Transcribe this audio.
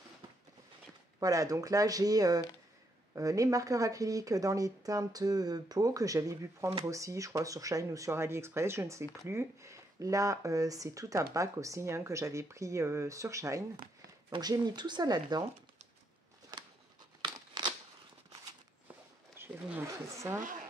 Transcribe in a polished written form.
Voilà, donc là j'ai les marqueurs acryliques dans les teintes peau que j'avais pu prendre aussi, je crois, sur Shein ou sur AliExpress, je ne sais plus. Là, c'est tout un pack aussi hein, que j'avais pris sur Shein. Donc j'ai mis tout ça là-dedans. Je vais vous montrer ça.